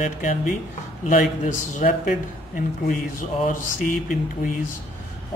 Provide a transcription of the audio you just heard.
That can be like this rapid increase or steep increase.